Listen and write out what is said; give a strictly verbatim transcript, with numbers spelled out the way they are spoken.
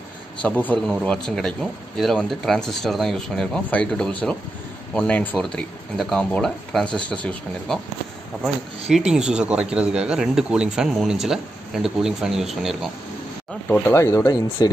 சப்வூஃபருக்கு நூறு வாட்ஸும் கிடைக்கும். இதில் வந்து டிரான்சிஸ்டர் தான் யூஸ் பண்ணியிருக்கோம். Five two double zero one nine four three இந்த காம்போவில் டிரான்சிஸ்டர்ஸ் யூஸ் பண்ணியிருக்கோம். அப்புறம் ஹீட்டிங் இஷ்யூஸை குறைக்கிறதுக்காக ரெண்டு கூலிங் ஃபேன் மூணு இன்ச்சில் ரெண்டு cooling fan use பண்ணியிருக்கோம். டோட்டலாக இதோட இன்சைடு.